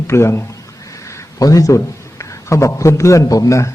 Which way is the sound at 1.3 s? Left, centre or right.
Left.